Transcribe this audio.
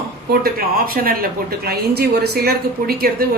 போட்டுக்கலாம், ஆப்ஷனலில் போட்டுக்கலாம். இஞ்சி ஒரு சிலருக்கு பிடிக்கிறது, ஒரு